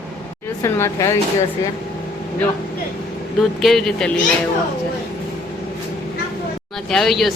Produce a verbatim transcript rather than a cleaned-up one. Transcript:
ટ્યુશનમાંથી આવી ગયો છે. જો, દૂધ કેવી રીતે લઈને આવ્યો છે. માંથી આવી ગયો.